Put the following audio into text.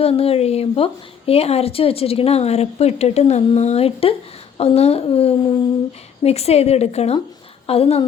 വന്നു കഴിയുമ്പോൾ ഈ അരച്ച് വെച്ചിരിക്കുന്ന അരപ്പ് ഇട്ടിട്ട് നന്നായിട്ട് ഒന്ന് മിക്സ് ചെയ്തെടുക്കണം. അത്.